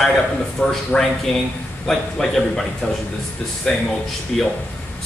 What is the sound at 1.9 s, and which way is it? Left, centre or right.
Speech, centre.